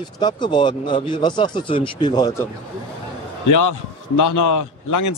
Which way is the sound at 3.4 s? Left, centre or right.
Left.